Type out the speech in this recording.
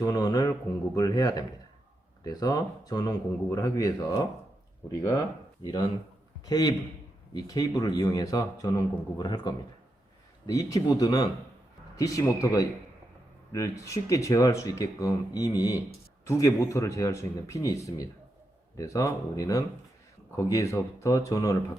전원을 공급을 해야 됩니다. 그래서 전원 공급을 하기 위해서 우리가 이런 케이블, 이 케이블을 이용해서 전원 공급을 할 겁니다. 근데 ET 보드는 DC 모터를 쉽게 제어할 수 있게끔 이미 두 개 모터를 제어할 수 있는 핀이 있습니다. 그래서 우리는 거기에서부터 전원을